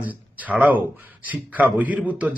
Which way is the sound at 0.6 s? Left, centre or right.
Right.